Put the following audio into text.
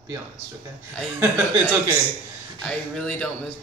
Be honest, okay? It's okay. I really don't miss.